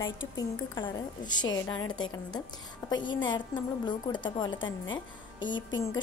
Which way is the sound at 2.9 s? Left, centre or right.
Centre.